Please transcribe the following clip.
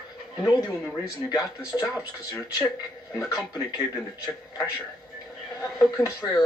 You know the only reason you got this job is because you're a chick, and the company caved into chick pressure. Au contraire.